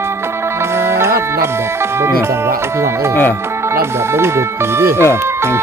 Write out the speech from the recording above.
ลำแบบบ่มีจังหวะพี่น้องเอ้ย เออ ลำแบบบ่มีดนตรีดิ เออ